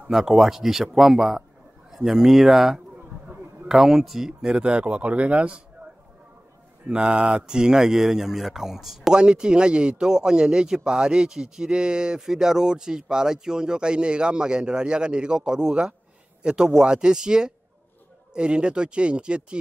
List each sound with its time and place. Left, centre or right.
0.1 s a man's voice: centre; by 5.6 s right
6.9 s a man's voice: centre
9.1 s a man's voice: centre